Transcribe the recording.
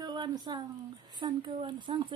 Wansang, Sanke Wansang.